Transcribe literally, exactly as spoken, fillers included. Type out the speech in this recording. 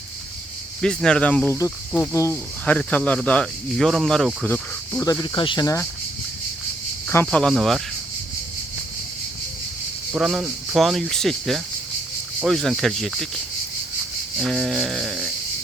Biz nereden bulduk? Google haritalarda yorumları okuduk. Burada birkaç tane kamp alanı var. Buranın puanı yüksekti. O yüzden tercih ettik. Ee,